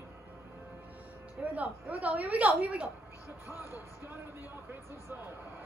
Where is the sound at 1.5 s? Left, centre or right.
Right.